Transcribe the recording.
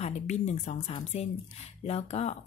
ผ่านริบบิ้น1 2 3 เส้น แล้วก็